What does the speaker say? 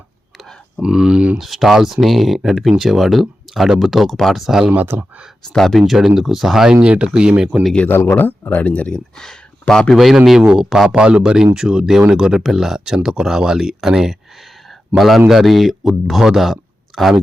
స్టాల్స్ని నడిపించేవాడు. ఆ డబ్బుతో ఒక పాఠశాలను మాత్రం స్థాపించాడు. ఇందుకు సహాయం చేయుటకు ఈమె కొన్ని గీతాలు కూడా రాయడం జరిగింది. పాపివైన నీవు పాపాలు భరించు దేవుని గొర్రెపిల్ల చెంతకు రావాలి అనే మలాన్ గారి ఉద్బోధ ఆమె.